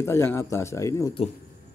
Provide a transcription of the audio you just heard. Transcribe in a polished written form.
Kita yang atas, nah ini utuh.